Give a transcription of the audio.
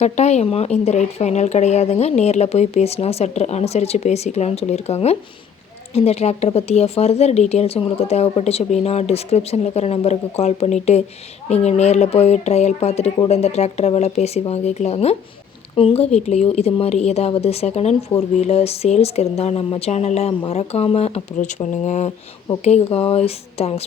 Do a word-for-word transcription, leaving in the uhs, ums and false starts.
கட்டாயமாக இந்த rate final கிடையாதுங்க. நேரில் போய் பேசினா சற்று அனுசரித்து பேசிக்கலாம்னு சொல்லியிருக்காங்க. இந்த டிராக்டரை பற்றிய ஃபர்தர் டீட்டெயில்ஸ் உங்களுக்கு தேவைப்பட்டுச்சு அப்படின்னா டிஸ்கிரிப்ஷனில் இருக்கிற நம்பருக்கு கால் பண்ணிவிட்டு நீங்கள் நேரில் போய் ட்ரையல் பார்த்துட்டு கூட இந்த டிராக்டரை விலை பேசி வாங்கிக்கலாங்க. உங்கள் வீட்லேயும் இது மாதிரி ஏதாவது second hand four wheeler சேல்ஸ்க்கு இருந்தால் நம்ம சேனலை மறக்காமல் அப்ரோச் பண்ணுங்கள். Okay guys, thanks.